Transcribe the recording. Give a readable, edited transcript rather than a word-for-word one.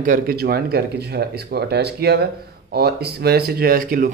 करके ज्वाइन करके जो है इसको अटैच किया हुआ है और इस वजह से जो है इसकी लुक।